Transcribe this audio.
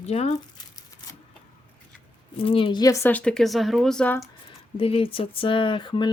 Ні, є все ж таки загроза. Дивіться, це Хмельницький.